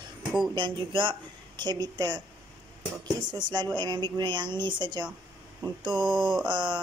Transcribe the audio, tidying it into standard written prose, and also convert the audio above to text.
Hook dan juga kabiter. Okey, so selalu MMB guna yang ni saja untuk.